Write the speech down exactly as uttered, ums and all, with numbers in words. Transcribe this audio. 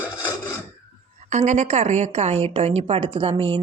അങ്ങനെ കറിയൊക്കെ ആയിട്ടോ. ഇനിയിപ്പോൾ അടുത്തതാ മീൻ.